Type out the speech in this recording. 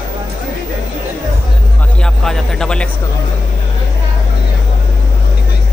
बाकी आपका आ जाता है XX का काउंटर।